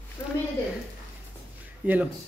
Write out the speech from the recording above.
Mummy ने दे दी। ये लो।